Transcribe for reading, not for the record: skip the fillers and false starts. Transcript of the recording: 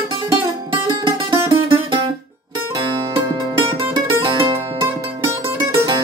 (no speech)